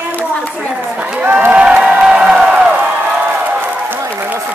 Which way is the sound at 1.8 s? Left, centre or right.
Centre.